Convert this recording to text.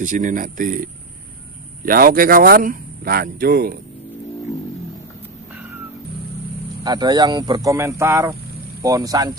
Di sini nanti. Ya oke kawan, lanjut. Ada yang berkomentar pohon.